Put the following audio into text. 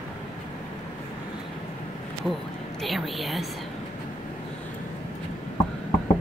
Oh, there he is.